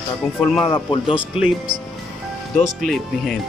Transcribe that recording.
Está conformada por dos clips, mi gente.